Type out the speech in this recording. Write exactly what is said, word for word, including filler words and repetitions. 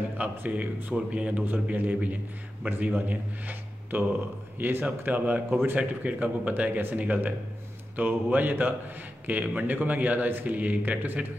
आपसे सौ रुपया या दो सौ रुपया ले भी लें, मर्ज़ी वाले हैं। तो ये हिसाब किताब है। कोविड सर्टिफिकेट का आपको पता है कैसे निकलता है। तो हुआ ये था कि मंडे को मैं गया था इसके लिए करेक्टर।